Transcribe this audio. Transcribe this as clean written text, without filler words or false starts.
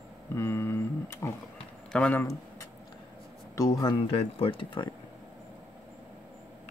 Okay. Tama naman. 245.